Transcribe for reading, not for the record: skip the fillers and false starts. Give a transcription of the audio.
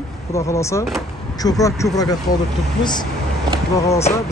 Xudo xohlasa, ko'proq ko'proq qoldirib turibmiz. Xudo xohlasa.